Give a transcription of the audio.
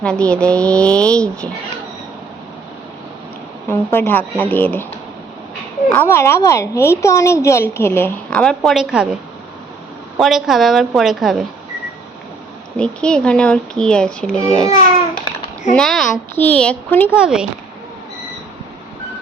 দিয়ে দে, এই যে একবার ঢাকনা দিয়ে দে। আবার আবার, এই তো অনেক জল খেলে, আবার পরে খাবে, পরে খাবে, আবার পরে খাবে। দেখি এখানে আবার কি আছে, লেগে আছে। না কি এক্ষুনি খাবে?